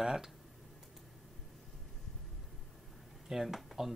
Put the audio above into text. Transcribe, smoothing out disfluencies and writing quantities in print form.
That. And on